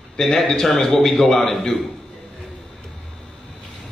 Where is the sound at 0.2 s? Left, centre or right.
Left.